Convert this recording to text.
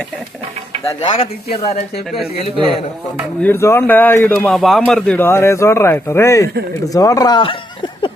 దాని జాగ్రత్త ఇచ్చేది అని చెప్పేసి వెళ్ళిపోయాను. వీడు చూడండి, వీడు మా బామ్మర్ది. రే చూడరా ఇటు, రే ఇటు చూడరా.